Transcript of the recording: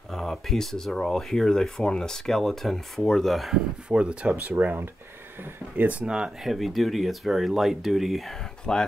Pieces are all here. They form the skeleton for the TubSurround. It's not heavy duty, it's very light duty plastic.